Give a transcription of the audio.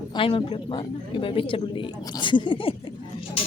ಆಯ್ ಮನ್ಪುಲಪ್ಪ ಬಾಯ್ ಬೆಚ್ಚಡುಳ್ಳಿ.